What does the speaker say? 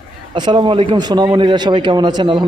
আসসালামু আলাইকুম সোনামণিরা, সবাই কেমন আছেন?